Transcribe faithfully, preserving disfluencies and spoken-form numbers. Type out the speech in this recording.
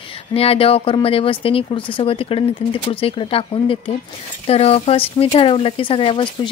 आणि आद्या वॉकरमध्ये बसते आणि इकडचं सगळं तिकडं नेते आणि तिकडचं इकडं टाकून देते. तर फर्स्ट मी ठरवलं की सगळ्या वस्तू.